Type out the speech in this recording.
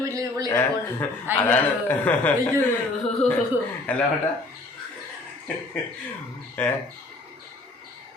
അതാണ്. അല്ല കേട്ടാ.